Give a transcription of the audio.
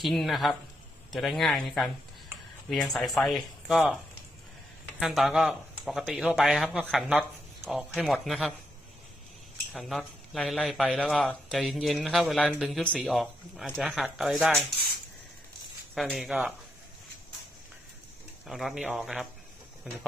ชิ้นนะครับ จะได้ง่ายในการ เรียงสายไฟก็ ขั้นตอนก็ปกติทั่วไปครับ ก็ขันน็อตออกให้หมดนะครับ ขันน็อตไล่ๆไปแล้วก็ใจเย็นๆนะครับ เวลาดึงชุดสีออก อาจจะหักอะไรได้ ก็นี่ก็ เอาน็อตนี้ออกนะครับ มัน